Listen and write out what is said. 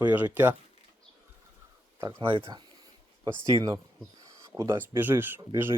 Своє життя. Так, знаєте, постійно кудись біжиш, біжиш.